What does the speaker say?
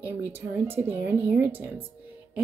and return to their inheritance.